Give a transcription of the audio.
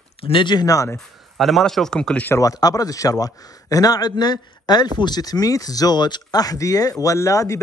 نجي هنا، أنا ما اشوفكم كل الشروات، أبرز الشروات. هنا عندنا 1600 زوج أحذية ولادي.